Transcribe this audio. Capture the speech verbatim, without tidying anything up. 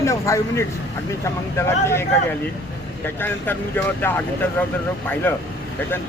Five minutes अग्निशमन दलाची एक गाडी आली. त्याच्यानंतर मी जेव्हा त्या आगीचं जवळ पाहिलं, त्याच्यानंतर.